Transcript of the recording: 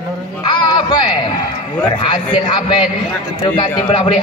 Apen berhasil Apen juga tim bola voli.